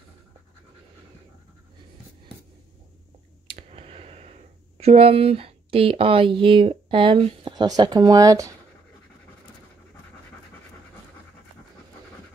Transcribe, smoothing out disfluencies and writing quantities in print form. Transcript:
Drum, D-R-U-M, that's our second word.